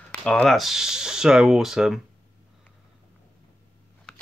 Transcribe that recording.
Oh, that's so awesome.